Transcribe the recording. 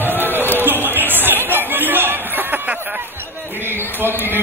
Yo, my man Steph Rock, where you at? We need funky.